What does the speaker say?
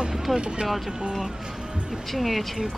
붙어있고 그래가지고 6층에 제일.